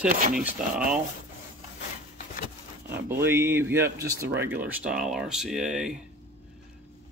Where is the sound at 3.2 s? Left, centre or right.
Centre.